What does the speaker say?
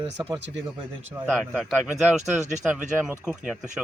supporcie biegu pojedynczym. Tak, więc ja już też gdzieś tam wiedziałem od kuchni, jak to się.